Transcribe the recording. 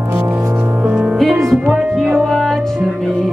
Is what you are to me.